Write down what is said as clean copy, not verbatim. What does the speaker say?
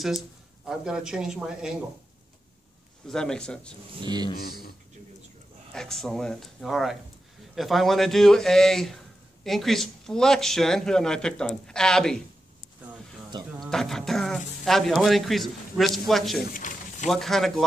I've got to change my angle. Does that make sense? Yes. Excellent. All right. If I want to do a increased flexion, who haven't I picked on? Abby. Dun, dun, dun. Abby, I want to increase wrist flexion. What kind of